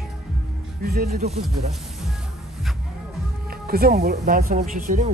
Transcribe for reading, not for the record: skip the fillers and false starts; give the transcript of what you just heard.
159 lira. Kızım ben sana bir şey söyleyeyim mi?